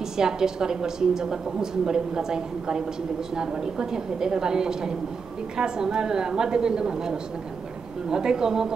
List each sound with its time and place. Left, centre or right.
0.2 s a woman's voice: centre